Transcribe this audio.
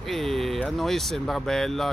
E a noi sembra bella.